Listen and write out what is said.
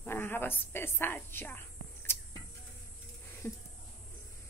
Gonna have a special cha.